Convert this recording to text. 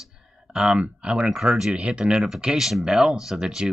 I would encourage you to hit the notification bell so that you